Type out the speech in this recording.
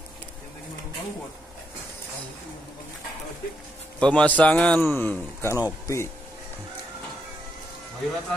Pemasangan kanopi.